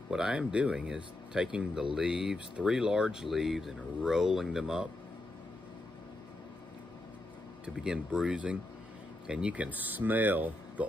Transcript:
What I am doing is taking the leaves, 3 large leaves, and rolling them up to begin bruising. And you can smell the